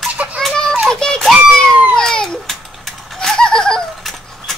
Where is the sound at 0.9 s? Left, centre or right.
Centre.